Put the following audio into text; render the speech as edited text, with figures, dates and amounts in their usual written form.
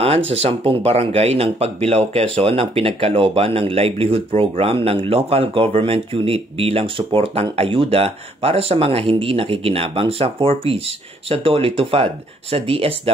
Sa 10 barangay ng Pagbilao, Quezon ang pinagkalooban ng livelihood program ng Local Government Unit bilang suportang ayuda para sa mga hindi nakikinabang sa 4Ps, sa DOLE TUPAD, sa DSWD.